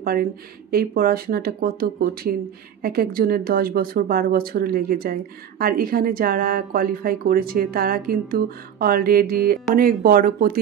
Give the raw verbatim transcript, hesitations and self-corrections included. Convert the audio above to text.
পারেন এই পড়াশোনাটা কত কঠিন। এক একজনের দশ বছর বারো বছরও লেগে যায়। আর এখানে যারা কোয়ালিফাই করেছে তারা কিন্তু অলরেডি অনেক বড়।